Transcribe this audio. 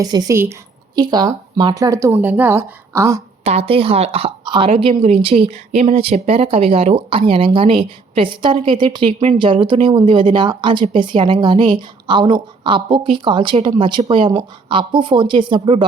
చెప్పేసి ఇక మాట్లాడుతూ ఉండగా, తాతయ్య ఆరోగ్యం గురించి ఏమైనా చెప్పారా కవిగారు అని అనగానే, ప్రస్తుతానికైతే ట్రీట్మెంట్ జరుగుతూనే ఉంది వదిన అని చెప్పేసి అనగానే, అవును అప్పుకి కాల్ చేయడం మర్చిపోయాము, అప్పు ఫోన్ చేసినప్పుడు.